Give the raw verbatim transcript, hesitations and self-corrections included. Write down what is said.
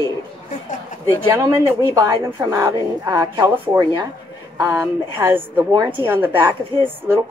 The gentleman that we buy them from out in uh, California um, has the warranty on the back of his little